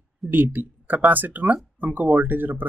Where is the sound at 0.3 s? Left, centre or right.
Right.